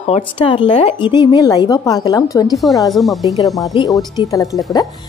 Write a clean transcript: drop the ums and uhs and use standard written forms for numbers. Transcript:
Hot ஸ்டாரில் இதையுமே லைவாக பார்க்கலாம் 24 ஹவர்ஸும் அப்படிங்கிற மாதிரி ஓடிடி தளத்தில் கூட.